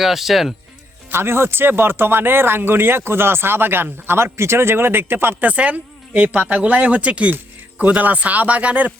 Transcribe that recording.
আসছেন? আমি হচ্ছে বর্তমানে রাঙ্গুনিয়া কোদালা চা বাগান। আমার পিছনে যেগুলো দেখতে পারতেছেন এই পাতাগুলাই হচ্ছে কি কোদালা চা বাগানের।